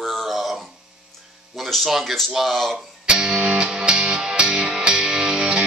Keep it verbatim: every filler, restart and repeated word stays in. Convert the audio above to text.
Where um, when the song gets loud,